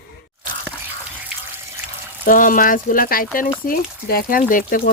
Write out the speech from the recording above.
তো মাছগুলা কাইটা নিছি, দেখেন দেখতে।